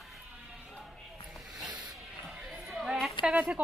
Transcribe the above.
একটা গাছে।